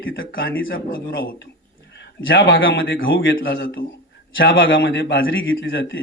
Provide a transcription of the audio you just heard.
तिथं कानीचा प्रादुर्भाव होतो. ज्या भागामध्ये गहू घेतला जातो, ज्या भागामध्ये बाजरी घेतली जाते.